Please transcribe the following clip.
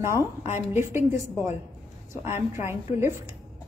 Now I am lifting this ball. So I am trying to lift.